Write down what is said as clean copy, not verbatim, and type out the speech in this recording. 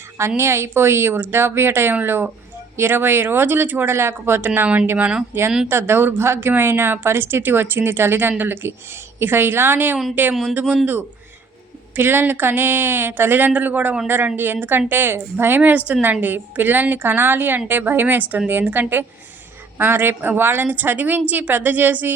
అన్నీ అయిపోయి వృద్ధాప్య టైంలో 20 రోజులు చూడలేకపోతున్నామండి మనం. ఎంత దౌర్భాగ్యమైన పరిస్థితి వచ్చింది తల్లిదండ్రులకి. ఇక ఇలానే ఉంటే ముందు ముందు పిల్లల్ని కనే తల్లిదండ్రులు కూడా ఉండరండి. ఎందుకంటే భయం వేస్తుందండి, పిల్లల్ని కనాలి అంటే భయం వేస్తుంది. ఎందుకంటే రేపు వాళ్ళని చదివించి పెద్ద చేసి.